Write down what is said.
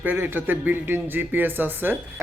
এটাতে built in GPS আছে।